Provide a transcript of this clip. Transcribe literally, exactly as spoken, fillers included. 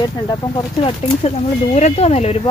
അപ്പം കുറച്ച് കട്ടിങ്സ് നമ്മൾ ദൂരത്ത് വന്നല്ലേ ഒരുപാട്.